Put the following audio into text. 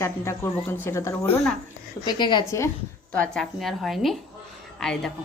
চাটনিটা করবো, কিন্তু সেটা তো আর হলো না, তো পেকে গেছে, তো আর চাটনি আর হয়নি। আর এই দেখো।